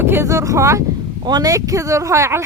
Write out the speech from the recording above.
খেজুর হয়, অনেক খেজুর হয়।